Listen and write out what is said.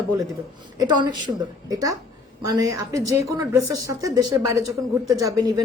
বলে দিবে। এটা অনেক সুন্দর। এটা মানে আপনি যে কোনো ড্রেসের সাথে দেশের বাইরে যখন ঘুরতে যাবেন, ইভেন।